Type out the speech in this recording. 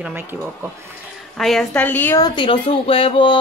No me equivoco. Allá está Lío, tiró su huevo.